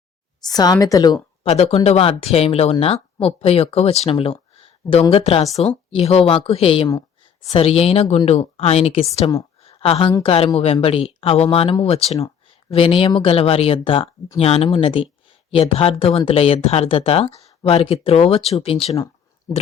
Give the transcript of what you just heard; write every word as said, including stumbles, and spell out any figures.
సామెతలు పదకొండవ అధ్యాయంలో ఉన్న ముప్పై ఒక్క వచనములు. దొంగ త్రాసు యెహోవాకు హేయము, సరియైన గుండు ఆయనకిష్టము. అహంకారము వెంబడి అవమానము వచ్చును, వినయము గలవారి యొద్ద జ్ఞానమున్నది. యథార్థవంతుల యథార్థత వారికి త్రోవ చూపించును.